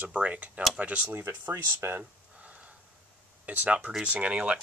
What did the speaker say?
A break. Now if I just leave it free spin, it's not producing any electricity.